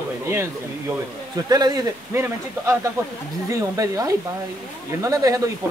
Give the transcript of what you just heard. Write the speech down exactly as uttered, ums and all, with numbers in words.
Obediencia. Y, y, si usted le dice, mire, Menchito, ah, tal cosa, sí, hombre, ay, bye. Y él no le anda diciendo, ¿y por